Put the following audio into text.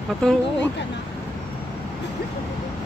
Paturo. Uwi ka na.